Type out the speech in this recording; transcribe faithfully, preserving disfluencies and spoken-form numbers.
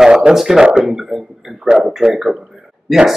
Uh, let's get up and, and, and grab a drink over there. Yes.